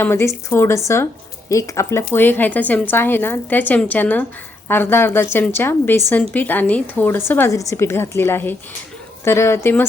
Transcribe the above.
त्यामध्येच थोडंसं एक आपला पोहे खायचा चमचा आहे ना, त्या चमच्यानं अर्धा अर्धा चमचा बेसन पीठ आणि थोडंसं बाजरीचं पीठ घातलेलं आहे. तर ते मस्त.